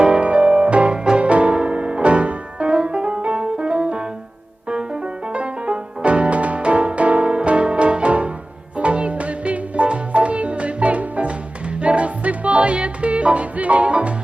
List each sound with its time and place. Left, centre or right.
0.0 s music: right
1.2 s piano: right
4.7 s music: right